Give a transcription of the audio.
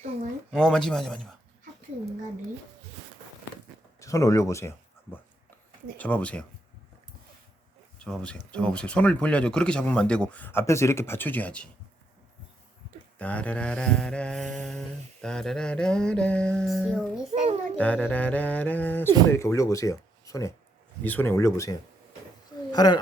똥을. 만지마, 만지마, 만지마. 하트인가 늘? 손을 올려보세요. 한번. 네. 잡아보세요. 잡아보세요. 잡아보세요. 손을 벌려야죠. 그렇게 잡으면 안 되고 앞에서 이렇게 받쳐줘야지. 따라라라라 따라라라라 귀요미 쌀놀이. 따라라라라. 손을 이렇게 올려보세요. 손에 이 손에 올려보세요. 파란.